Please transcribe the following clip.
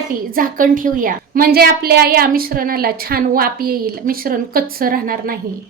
झाकण ठेवूया, म्हणजे आपल्या या मिश्रणाला छान वाफ येईल, मिश्रण कच्चं राहणार नाही.